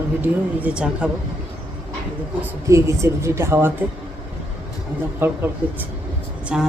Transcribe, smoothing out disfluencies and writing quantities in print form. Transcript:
Video. এই যে চা খাবো, দেখুন শুকিয়ে গেছে রুটিটা হাওয়াতে, একদম খড়খড় করছে। চা।